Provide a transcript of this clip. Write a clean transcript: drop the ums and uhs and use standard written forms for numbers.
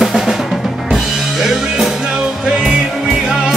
There is no pain, we are.